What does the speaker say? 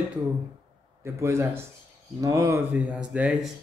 Depois às 9, às 10.